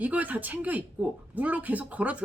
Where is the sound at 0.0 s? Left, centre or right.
Right.